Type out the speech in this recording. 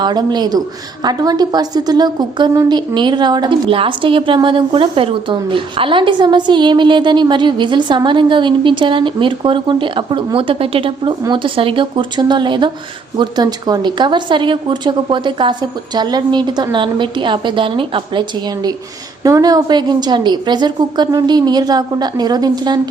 రావడం లేదు. అటువంటి పరిస్థితుల్లో కుక్కర్ నుండి నీరు రావడం, బ్లాస్ట్ అయ్యే ప్రమాదం కూడా పెరుగుతుంది. అలాంటి సమస్య ఏమీ లేదని మరియు విజిల్ సమానంగా వినిపించాలని మీరు కోరుకుంటే అప్పుడు మూత పెట్టేటప్పుడు మూత సరిగ్గా కూర్చుందో లేదో గుర్తుంచుకోండి. కవర్ సరిగ్గా కూర్చోకపోతే కాసేపు చల్లటి నీటితో నానబెట్టి ఆపే దానిని అప్లై చేయండి. నూనె ఉపయోగించండి. ప్రెషర్ కుక్కర్ నుండి నీరు రాకుండా నిరోధించడానికి.